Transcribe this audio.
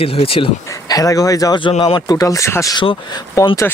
হয়েছিল। হেরা গুহায় যাওয়ার জন্য আমার টোটাল 750।